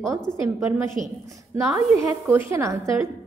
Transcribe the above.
Also simple machine. Now you have question answers.